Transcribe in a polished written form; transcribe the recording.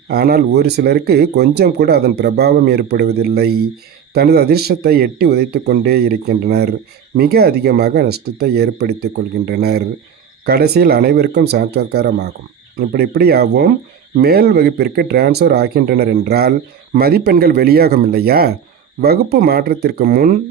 ஆனால் ஒரு சிலருக்கு கொஞ்சம் கூட அதன் பிரபாவம் ஏற்படுவதில்லை. தனது அதிர்ஷ்டத்தை எட்டி உதைத்து கொண்டே இருக்கின்றனர். மிக அதிகமாக நஷ்டத்தை ஏற்படுத்திக் கொள்கின்றனர். கடைசியில் அனைவருக்கும் சாட்சாத்காரமாகும். இப்படி யாவும் மேல் வகுப்பிற்கு டிரான்ஸ்ஃபர் ஆகின்றனர் என்றால் மதிப்பெண்கள் வெளியாகும் இல்லையா? வகுப்பு மாற்றத்திற்கு முன்.